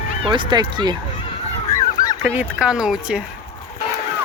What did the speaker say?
Ось такі квіткануті.